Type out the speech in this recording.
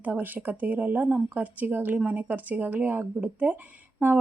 ಅವಶ್ಯಕತೆ ಇರೋಲ್ಲ. ನಮ್ಮ ಖರ್ಚಿಗಾಗಲಿ ಮನೆ ಖರ್ಚಿಗಾಗಲಿ ಆಗಿಬಿಡುತ್ತೆ. ನಾವು.